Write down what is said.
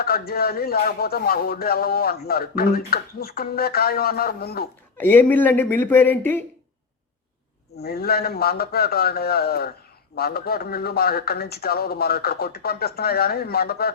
Cut చేయాలి, లేకపోతే మాకు వడ్డీ వెళ్ళవు అంటున్నారు. ఇక్కడ చూసుకుందే ఖాయం అన్నారు ముందు. ఏ మిల్ అండి? మిల్ పేరేంటి? మిల్లు అండి మండపేట అండి. మండపేట మిల్లు మనకి ఇక్కడ నుంచి తెలవదు, మనం ఇక్కడ కొట్టి పంపిస్తున్నాయి కానీ మండపేట.